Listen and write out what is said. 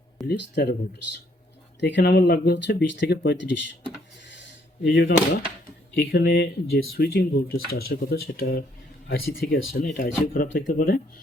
Release 13 voltage. তো এখানে আমার লাগবে হচ্ছে 20 থেকে 35। এই জন্য আমরা এখানে যে সুইচিং ভোল্টেজটা আসার কথা সেটা আইসি থেকে আসছে না, এটা আইসিও খারাপ থাকতে পারে।